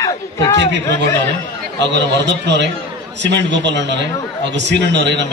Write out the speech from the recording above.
KP ಪ್ರಭಣ್ಣವರೇ ಹಾಗೂ ನಮ್ಮ ವರದಪ್ಪನವರೇ, cement ಗೋಪಾಲಣ್ಣವರೇ ಹಾಗೂ ಸೀನಣ್ಣವರೇ, ನಮ್ಮ.